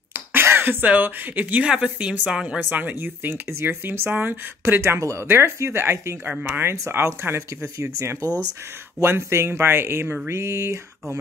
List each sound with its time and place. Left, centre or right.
0.1 s speech: right
1.6 s a woman's voice: centre
2.7 s speech: right
9.0 s speech: right